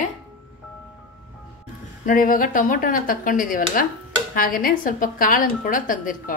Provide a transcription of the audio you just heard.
ನೋಡಿ, ಇವಾಗ ಟೊಮೊಟೊನ ತಕ್ಕೊಂಡಿದ್ದೀವಲ್ವ, ಹಾಗೆಯೇ ಸ್ವಲ್ಪ ಕಾಳನ್ನು ಕೂಡ ತೆಗೆದಿಟ್ಕೊಳ್ಳೋಣ.